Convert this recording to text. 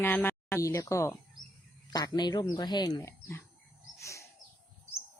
งานมาดีแล้วก็ ตากในร่มก็แห้งแหละนะ